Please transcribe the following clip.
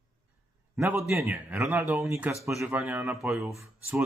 Nawodnienie. Ronaldo unika spożywania napojów.